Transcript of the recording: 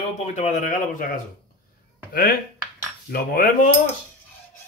Un poquito más de regalo por si acaso. ¿Eh? Lo movemos.